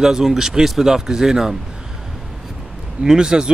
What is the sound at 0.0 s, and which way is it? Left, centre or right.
Speech, centre.